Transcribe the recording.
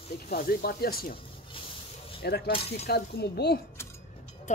Tem que fazer e bater assim, ó. Era classificado como bom.